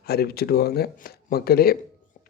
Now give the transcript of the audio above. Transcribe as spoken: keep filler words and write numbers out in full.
அறிவிச்சிடுவாங்க மக்களே.